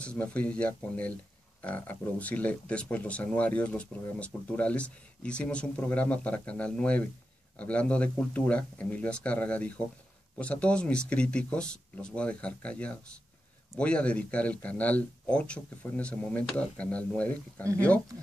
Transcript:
Me fui ya con él a producirle después los anuarios, los programas culturales. Hicimos un programa para Canal 9. Hablando de cultura, Emilio Azcárraga dijo, pues a todos mis críticos los voy a dejar callados. Voy a dedicar el Canal 8, que fue en ese momento, al Canal 9, que cambió.